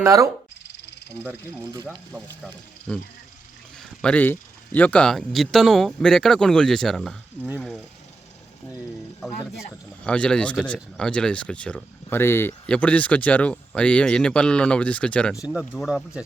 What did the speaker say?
అన్నారు. అందరికీ ముందుగా నమస్కారం. మరి ఈ యొక్క గిత్తను మీరు ఎక్కడ కొనుగోలు చేశారన్న? మేము ఈ అవజల తీసుకొచ్చున్నాం. అవజల తీసుకొచ్చారు. మరి ఎప్పుడు తీసుకొచ్చారు? మరి ఎన్ని పళ్ళలో ఉన్నప్పుడు తీసుకొచ్చారండి? చిన్న దూడ.